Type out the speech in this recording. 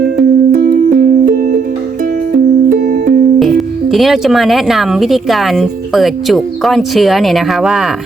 ทีนี้เราจะมาแนะนำวิธีการเปิดจุกก้อนเชื้อเนี่ยนะคะว่า